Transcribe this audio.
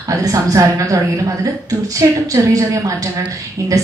അതിൽ സംസാരങ്ങൾ തുടങ്ങിയാലും അതിൽ തീർച്ചയായിട്ടും ചെറിയ ചെറിയ മാറ്റങ്ങൾ.